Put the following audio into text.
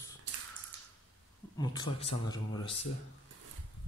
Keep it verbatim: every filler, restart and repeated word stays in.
Mutfak sanırım burası.